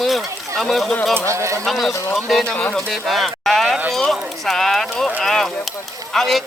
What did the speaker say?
เอามือขุดลง เอามือถมดิน เอามือถมดิน สาธุ สาธุ เอาอีก